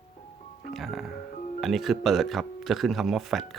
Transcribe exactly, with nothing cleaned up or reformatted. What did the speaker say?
อ่า อันนี้คือเปิดครับ จะขึ้นคำว่าแฟลช